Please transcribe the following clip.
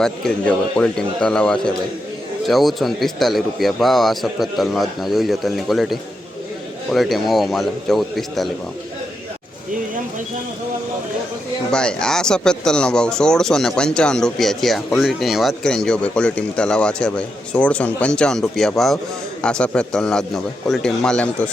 વાત કરીને જો ભાઈ, ક્વોલિટીમાં તલ આવા છે ભાઈ. 1445 રૂપિયા ભાવ આ સફેદ તલનો આજનો. જોઈ લો તલની ક્વોલિટી. ક્વોલિટીમાં આવો માલ, 1445 ભાવ. ભાઈ, આ સફેદ તલનો ભાવ 1655 રૂપિયા થયા. ક્વોલિટીની વાત કરીને જો ભાઈ, ક્વોલિટીમાં તલ આવા છે ભાઈ. 1655 રૂપિયા ભાવ આ સફેદ તલનો આજનો ભાઈ. ક્વોલિટી માલ એમ તો.